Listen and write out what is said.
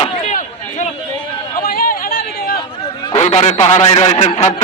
গোলবারের পাহারায় রয়েছেন।